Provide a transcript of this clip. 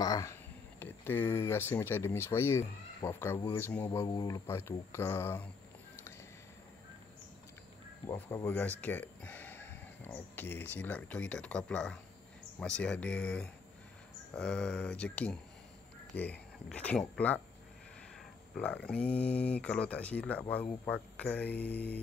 Kereta rasa macam ada misfire. Valve cover semua baru lepas tukar. Valve cover gasket. Okey, silap itu hari tak tukar plug. Masih ada jerking. Okey, bila tengok plug, plug ni kalau tak silap baru pakai.